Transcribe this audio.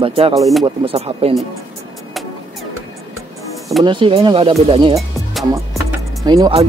Baca kalau ini buat pembesar HP nih. Sebenarnya sih kayaknya nggak ada bedanya ya, sama. Nah ini.